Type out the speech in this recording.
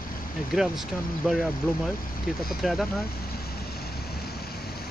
När grönskan börjar blomma ut. Titta på träden här.